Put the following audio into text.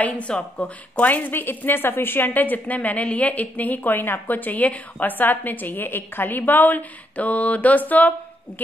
Coins आपको, coins भी इतने सफिशिएंट है जितने मैंने लिए इतने ही कॉइन आपको चाहिए, और साथ में चाहिए एक खाली बाउल। तो दोस्तों